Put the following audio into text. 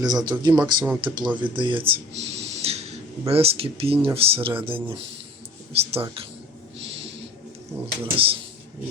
Тоді максимум тепло віддається. Без кипіння всередині. Ось так. Зараз.